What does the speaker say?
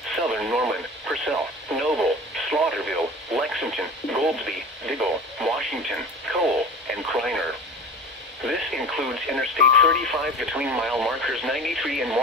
Southern Norman, Purcell, Noble, Slaughterville, Lexington, Goldsby, Diggle, Washington, Cole, and Kreiner. This includes Interstate 35 between mile markers 93 and